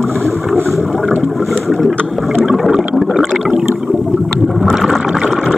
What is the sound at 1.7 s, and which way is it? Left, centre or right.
Vehicle, centre.